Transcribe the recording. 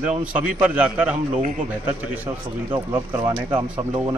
उन सभी पर जाकर हम लोगों को बेहतर चिकित्सा सुविधा उपलब्ध करवाने का हम सब लोगों ने।